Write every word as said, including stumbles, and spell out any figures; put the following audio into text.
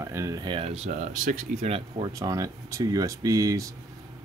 And it has uh, six Ethernet ports on it, two U S Bs,